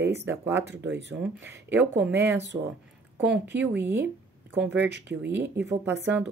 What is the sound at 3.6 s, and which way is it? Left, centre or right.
Speech, centre.